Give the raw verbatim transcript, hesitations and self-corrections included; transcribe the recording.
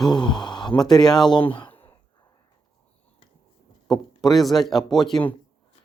Матеріалом попризгать, а потім.